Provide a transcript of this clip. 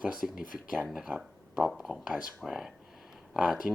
ก็ significant นะครับ prob ของ chi-square ที